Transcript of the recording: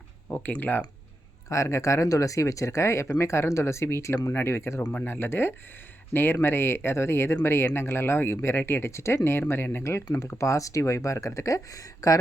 ஓகேங்களா? பாருங்கள், கருந்துளசி வச்சுருக்கேன். எப்போயுமே கருந்துளசி வீட்டில் முன்னாடி வைக்கிறது ரொம்ப நல்லது. நேர்மறை, அதாவது எதிர்மறை எண்ணங்களெல்லாம் விரட்டி அடிச்சுட்டு நேர்மறை எண்ணங்கள் நம்மளுக்கு பாசிட்டிவ் வைபாக இருக்கிறதுக்கு.